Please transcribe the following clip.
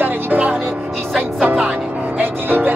Di pane i senza pane e di liberare.